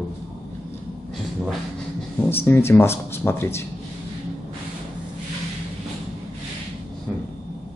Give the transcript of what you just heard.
Не знаю. Ну, снимите маску, посмотрите.